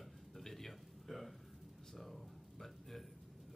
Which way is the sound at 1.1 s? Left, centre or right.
Centre.